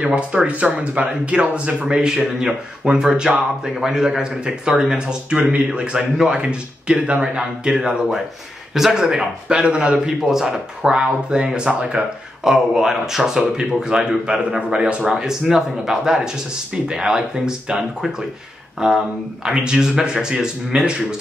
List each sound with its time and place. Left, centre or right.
0.0 s speech: centre
0.5 s speech: right
10.2 s speech: centre